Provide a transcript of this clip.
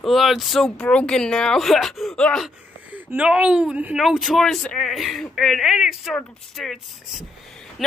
Oh, it's so broken now. No, no choice in any circumstances.